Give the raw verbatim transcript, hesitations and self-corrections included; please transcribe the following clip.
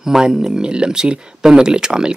ማንም የለም ሲል በመግለጫው አመልክቷል።